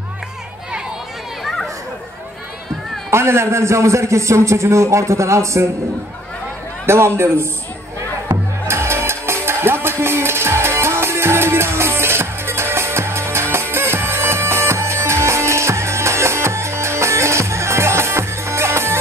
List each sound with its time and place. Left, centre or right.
3.1 s a man's voice: right
6.9 s a man's voice: right
8.6 s music: right